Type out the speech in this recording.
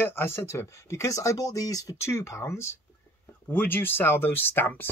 I said to him, because I bought these for £2, would you sell those stamps